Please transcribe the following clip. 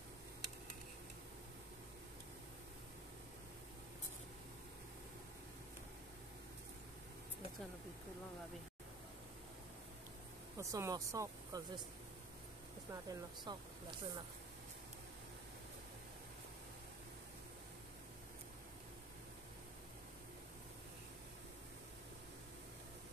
It's gonna be too long, Abby. Put some more salt, because it's not enough salt. That's enough.